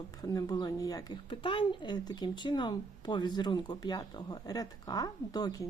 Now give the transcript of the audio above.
Не було ніяких питань. Таким чином, по візерунку п'ятого рядка до кінця.